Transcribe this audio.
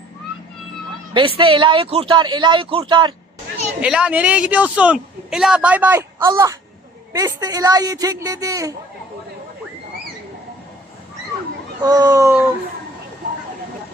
Beste, Ela'yı kurtar, Ela'yı kurtar. Ela, nereye gidiyorsun? Ela, bay bay. Allah. Beste Ela'yı itekledi. Of.